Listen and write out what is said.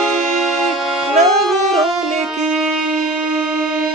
नजरों ने की।